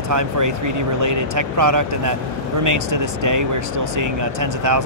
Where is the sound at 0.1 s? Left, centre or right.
Right.